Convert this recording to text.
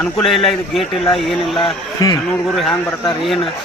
ಅನುಕೂಲ ಇಲ್ಲ, ಇದು ಗೇಟ್ ಇಲ್ಲ, ಏನಿಲ್ಲ. ಸಣ್ಣ ಹುಡುಗರು ಹ್ಯಾಂಗ್ ಬರ್ತಾರೆ ಏನು?